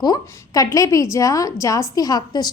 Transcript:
ಕಡಲೆ ಬೀಜ ಜಾಸ್ತಿ ಹಾಕಿದಷ್ಟು.